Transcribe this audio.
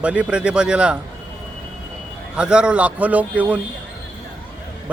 बलिप्रतिपदेला हजारो लाखो लोक येऊन.